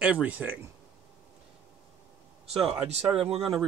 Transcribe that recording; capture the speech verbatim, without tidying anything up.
Everything. So I decided we're gonna